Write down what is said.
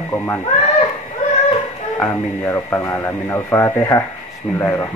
Koman. Amin ya rabbal alamin. Al-Fatihah. Bismillahirrahmanirrahim.